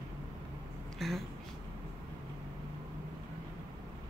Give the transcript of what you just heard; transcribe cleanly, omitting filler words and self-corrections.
นะฮะ